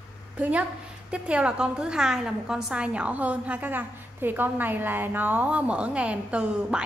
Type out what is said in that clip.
Thứ nhất. Tiếp theo là con thứ hai là một con size nhỏ hơn ha các anh. Thì con này là nó mở ngàm từ 7.